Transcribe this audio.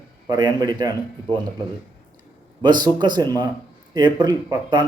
പറയാൻ വേണ്ടിയിട്ടാണ് ഇപ്പോൾ വന്നിട്ടുള്ളത്. Bazooka cinema April 10-ാം.